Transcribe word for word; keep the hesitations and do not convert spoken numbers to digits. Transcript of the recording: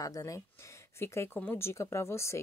Né? Fica aí como dica pra vocês.